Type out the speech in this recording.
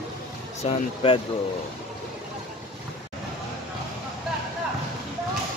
San Pedro.